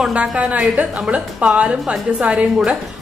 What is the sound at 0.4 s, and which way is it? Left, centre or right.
A woman's voice, right.